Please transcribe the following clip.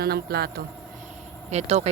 Ng plato. Ito kay